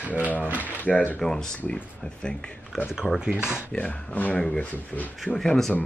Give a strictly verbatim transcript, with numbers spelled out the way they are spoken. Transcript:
Um, guys are going to sleep, I think. Got the car keys? Yeah, I'm gonna go get some food. I feel like having some.